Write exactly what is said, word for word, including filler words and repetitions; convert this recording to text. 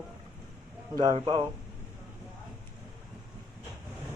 Ang dami pa oh.